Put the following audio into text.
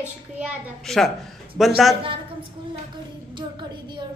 شکریہ ادا کوي. ښه، بل دا. دا رقم سکول را کړی، جوړ کړی دی.